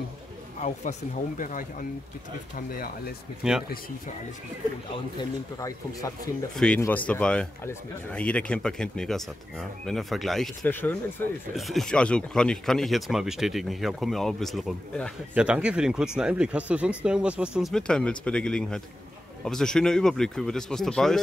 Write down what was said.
Auch was den Home-Bereich anbetrifft, haben wir ja alles mit drin, Receiver, alles mit drin. Und auch im Campingbereich vom Satfinder. Für jeden was dabei. Alles mit drin. Ja, jeder Camper kennt Megasat. Ja, wenn er vergleicht. Das wäre schön, wenn es so ist. Ja. Also kann ich jetzt mal bestätigen. Ich komme ja auch ein bisschen rum. Ja, danke für den kurzen Einblick. Hast du sonst noch irgendwas, was du uns mitteilen willst bei der Gelegenheit? Aber es ist ein schöner Überblick über das, was dabei ist.